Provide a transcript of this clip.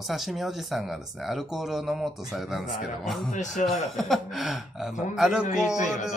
お刺身おじさんがですね、アルコールを飲もうとされたんですけども。本当に知らなかったですね。アルコール。